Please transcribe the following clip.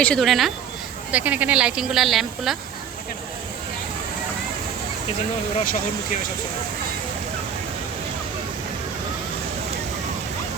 বেশি দূরে না। দেখেন এখানে লাইটিংগুলো, ল্যাম্পগুলো। এজন্য ওরা শহরমুখী হয় সবসময়।